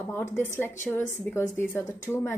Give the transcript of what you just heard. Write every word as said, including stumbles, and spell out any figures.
About these lectures, because these are the two